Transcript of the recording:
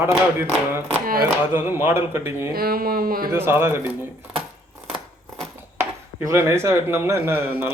மாடலாக வெட்டியிருக்கேன். அது வந்து மாடல் கட்டிங்கு. ஆமாம் ஆமாம். இது சாதா கட்டிங்கு. இவ்வளோ நைஸாக வெட்டினோம்னா என்ன நல்லா.